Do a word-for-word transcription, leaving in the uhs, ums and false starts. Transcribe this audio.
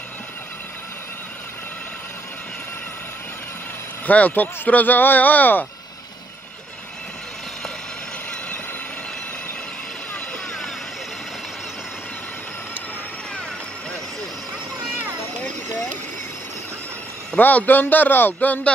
Xəyal tokuşturacaq, ay ay ay. Ral döndər, Ral döndər.